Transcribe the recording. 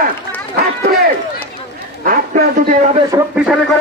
হাত তুলে। আপনারা যদি এভাবে শক্তিশালী করে।